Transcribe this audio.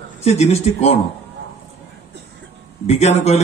ସେ ଜିନିଷଟି କ'ଣ? ବିଜ୍ଞାନ କହିଲେ।